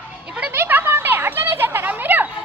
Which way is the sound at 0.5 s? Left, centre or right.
Right.